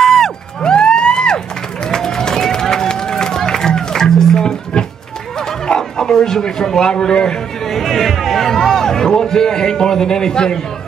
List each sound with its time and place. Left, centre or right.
0.0 s music: centre
0.6 s a sound: left
1.9 s run: centre
5.8 s a man's voice: centre